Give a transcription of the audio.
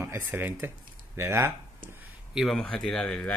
Excelente. Le da y vamos a tirar el